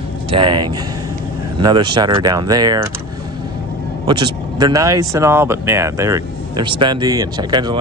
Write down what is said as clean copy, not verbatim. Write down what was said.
Dang. Another shutter down there, which is, they're nice and all, but man, they're spendy, and check engine